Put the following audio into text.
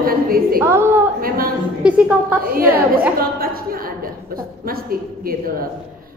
Fisik. Oh, memang physical touch-nya ya, Bu, ya? Physical touch-nya ada, pasti gitu loh.